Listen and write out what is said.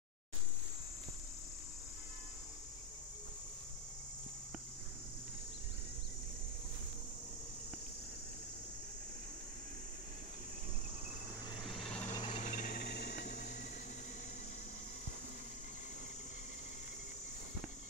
(no speech)